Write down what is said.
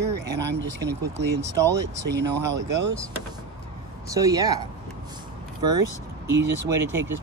And I'm just going to quickly install it so you know how it goes. So yeah, first, easiest way to take this